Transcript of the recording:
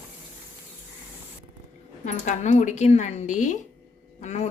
మనకు అన్నం ఉడికిందండి. అన్నం.